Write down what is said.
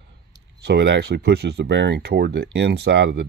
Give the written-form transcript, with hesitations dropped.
So it actually pushes the bearing toward the inside of the